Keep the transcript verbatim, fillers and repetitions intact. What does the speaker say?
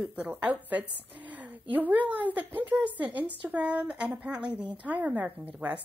Little outfits, you'll realize that Pinterest and Instagram and apparently the entire American Midwest.